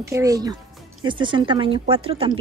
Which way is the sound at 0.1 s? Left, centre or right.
Centre.